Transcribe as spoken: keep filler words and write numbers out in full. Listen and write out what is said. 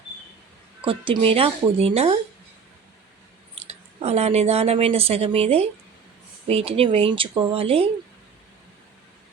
కొత్తిమీర, పుదీనా. అలా నిదానమైన సెగ మీదే వీటిని వేయించుకోవాలి.